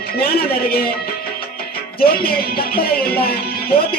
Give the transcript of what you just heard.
ಜ್ಞಾನದೆಡೆಗೆ, ಜ್ಯೋತಿ ಕತ್ತಲೆಯಿಂದ ಜ್ಯೋತಿ.